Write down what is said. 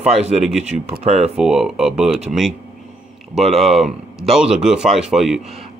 Fights that'll get you prepared for a Bud to me. But those are good fights for you.